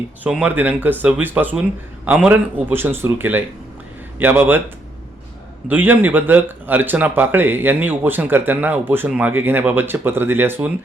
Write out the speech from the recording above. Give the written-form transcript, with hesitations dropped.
सोमवार दिनांक 26 पासून आमरण उपोषण सुरू केलं आहे. याबाबत दुय्यम निबंधक अर्चना पाकळे यांनी उपोषणकर्त्यांना उपोषण मागे घेण्याबाबतचे पत्र दिले असून.